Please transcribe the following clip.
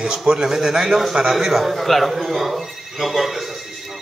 Después le mete nylon para arriba. Claro. No cortes así, sino.